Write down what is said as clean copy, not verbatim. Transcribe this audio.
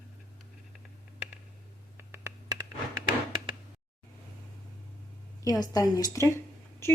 І останній штрих.